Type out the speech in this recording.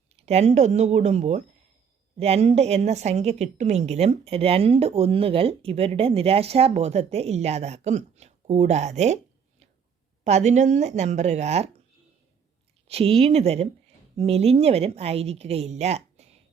2 1 കൂടുമ്പോൾ 2 എന്ന സംഖ്യ കിട്ടുമെങ്കിലും 2 ഒന്നുകൾ ഇവരുടെ നിരാശാബോധത്തെ ഇല്ലാതാക്കും. കൂടാതെ 11 നമ്പറുകാർ ക്ഷീണിതരും മെലിഞ്ഞവരും ആയിരിക്കുകയില്ല.